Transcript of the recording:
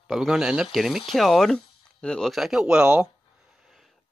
But we're going to end up getting it killed. It looks like it will.